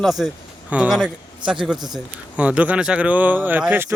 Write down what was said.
আছে, দোকানে চাকরি করতেছে। ও, দোকানে চাকরি। ও ফেস।